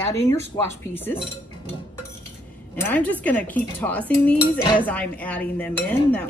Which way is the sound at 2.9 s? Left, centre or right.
Centre.